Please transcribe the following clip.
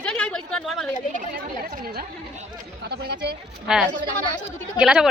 হ্যাঁ, গেলাসও।